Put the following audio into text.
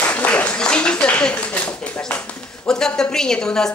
Нет, еще не все. Стойте, стойте, стойте, пожалуйста. Вот как-то принято у нас.